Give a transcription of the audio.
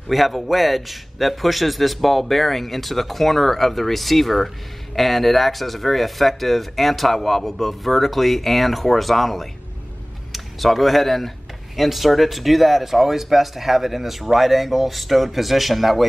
We have a wedge that pushes this ball bearing into the corner of the receiver, and it acts as a very effective anti-wobble both vertically and horizontally. So I'll go ahead and insert it. To do that, it's always best to have it in this right angle stowed position. That way